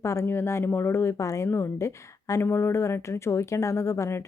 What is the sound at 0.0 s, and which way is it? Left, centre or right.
Speech, left.